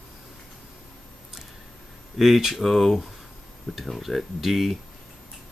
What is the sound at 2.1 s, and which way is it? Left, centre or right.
Speech, centre.